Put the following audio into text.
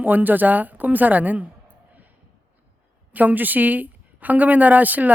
원저자 꿈사라는 경주시 황금의 나라 신라.